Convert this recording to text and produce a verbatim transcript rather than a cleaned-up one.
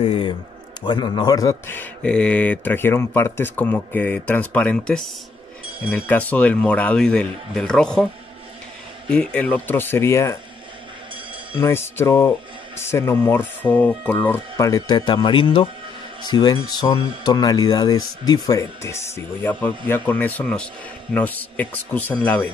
Eh, bueno, no, ¿verdad? Eh, trajeron partes como que transparentes, en el caso del morado y del, del rojo. Y el otro sería nuestro xenomorfo color paleta de tamarindo. Si ven, son tonalidades diferentes. Digo, ya, ya con eso nos, nos excusan la venta.